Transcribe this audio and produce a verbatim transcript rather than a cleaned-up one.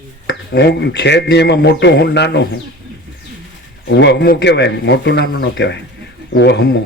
હું છે જ નહીં એમાં મોટું હું, નાનું હું. વહમું કહેવાય, મોટું નાનું ન કહેવાય, વહમું.